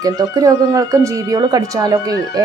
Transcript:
ത്വക്ക് രോഗങ്ങൾക്കും ജീവികൾ കടിച്ചാലൊക്കെ.